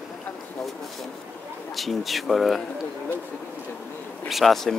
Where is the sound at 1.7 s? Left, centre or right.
Centre.